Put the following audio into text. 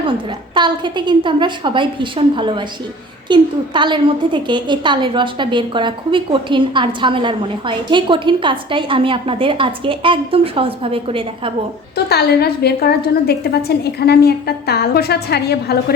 বন্ধুরা, তাল খেতে কিন্তু আমরা সবাই ভীষণ ভালোবাসি, কিন্তু তালের মধ্যে থেকে এই তালের রসটা বের করা খুবই কঠিন আর ঝামেলার মনে হয়। সেই কঠিন কাজটাই আমি আপনাদের আজকে একদম সহজভাবে করে দেখাবো। তো তালের রস বের করার জন্য দেখতে পাচ্ছেন এখানে আমি একটা তাল খোসা ছাড়িয়ে ভালো করে